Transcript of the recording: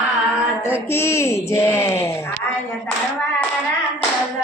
માત કી જય. આય દરવારા.